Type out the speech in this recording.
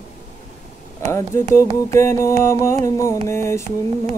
আজ তবু কেন আমার মনে শূন্য।